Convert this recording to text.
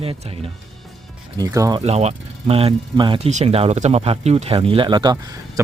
แน่ใจเนาะ อันนี้ก็เราอะ มาที่เชียงดาวเราก็จะมาพักที่แถวนี้แหละแล้วก็จะ